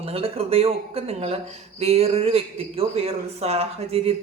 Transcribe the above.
നിങ്ങളുടെ ഹൃദയമൊക്കെ നിങ്ങൾ വേറൊരു വ്യക്തിക്കോ വേറൊരു സാഹചര്യത്തിനോ.